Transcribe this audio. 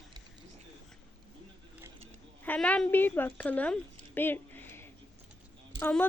Hemen bir bakalım. Bir ama.